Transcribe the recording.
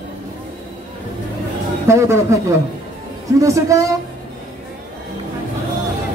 가보도록 할게요. 준비됐을까요?